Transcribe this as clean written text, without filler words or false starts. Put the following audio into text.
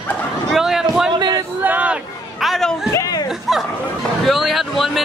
We only had 1 minute left. I don't care. We only had 1 minute.